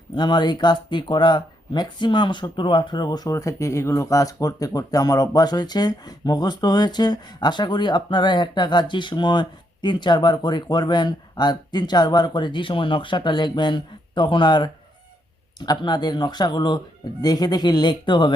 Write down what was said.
আমার এই কাজটি করা ম্যাক্সিমাম 17-18 বছর থেকে এগুলো কাজ করতে করতে আমার অভ্যাস হয়েছে, মুখস্থ হয়েছে। আশা করি আপনারা একটা কাজ যে সময় 3-4 বার করে করবেন আর 3-4 বার করে যে সময় নকশাটা লিখবেন, তখন আর আপনাদের নকশাগুলো দেখে দেখে লিখতে হবে।